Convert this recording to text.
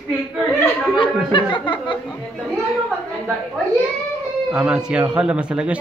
ئاما چیا خە لە مەسەلەگەش.